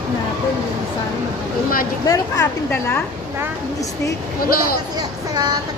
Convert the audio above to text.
Natin yung sana Yung magic. Meron ka ating dala na yung stick? Wala. Kasi sa.